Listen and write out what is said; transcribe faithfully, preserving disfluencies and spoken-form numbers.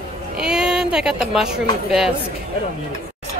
And I got the mushroom bisque.